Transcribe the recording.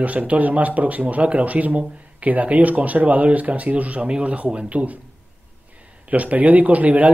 Los sectores más próximos al krausismo que de aquellos conservadores que han sido sus amigos de juventud. Los periódicos liberales.